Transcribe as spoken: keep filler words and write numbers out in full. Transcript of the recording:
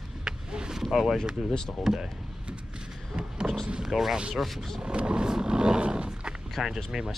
Otherwise, you'll do this the whole day. Just go around in circles. Kind of just made my